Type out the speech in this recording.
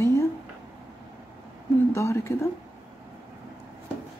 من الظهر كده.